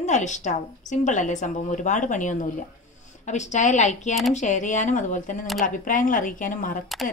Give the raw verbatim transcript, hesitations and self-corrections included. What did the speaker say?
എന്തായാലും ഇഷ്ടമാവും. സിമ്പിളല്ലേ സംഭവം, ഒരുപാട് പണിയൊന്നുമില്ല. അപ്പോൾ ഇഷ്ടമായ ലൈക്ക് ചെയ്യാനും ഷെയർ ചെയ്യാനും അതുപോലെ തന്നെ നിങ്ങളുടെ അഭിപ്രായങ്ങൾ അറിയിക്കാനും മറക്കരുത്.